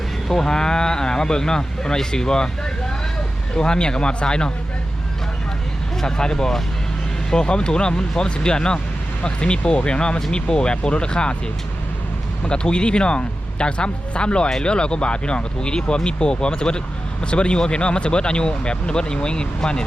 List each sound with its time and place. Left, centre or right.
0.3 s speech: centre
3.5 s speech: left
6.0 s speech: centre
12.5 s speech: left